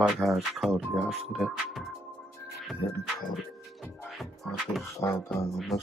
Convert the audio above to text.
Like how it's coated. Y'all see that? Hitting coated. I'm gonna do the same thing on this.